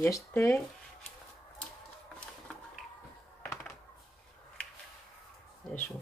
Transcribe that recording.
Y este es un